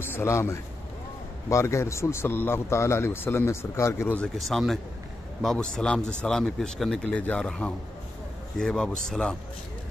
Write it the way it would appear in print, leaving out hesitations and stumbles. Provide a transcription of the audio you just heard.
सलाम है। बारगाह रसूल सल्लल्लाहु ताला अलैहि वसल्लम में सरकार के रोज़े के सामने बाबुस्सलाम से सलामी पेश करने के लिए जा रहा हूँ। ये है बाबुस्सलाम।